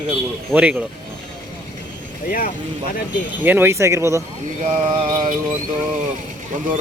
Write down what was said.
ಹೋರಿಗಳು. ಏನು ವಯಸ್ಸಾಗಿರ್ಬೋದು? ಈಗ 1.5.